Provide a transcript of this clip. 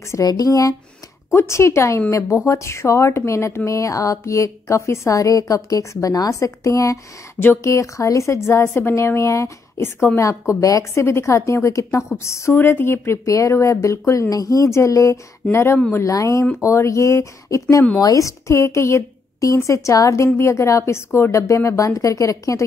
Ready हैं। कुछ ही time में, बहुत शॉर्ट मेहनत में आप ये काफ़ी सारे कपकेक्स बना सकते हैं जो कि खालिस अज्जा से बने हुए हैं। इसको मैं आपको बैक से भी दिखाती हूँ कि कितना खूबसूरत ये प्रिपेयर हुआ है, बिल्कुल नहीं जले, नरम मुलायम, और ये इतने मॉइस्ट थे कि ये 3 से 4 दिन भी अगर आप इसको डब्बे में बंद करके रखें तो।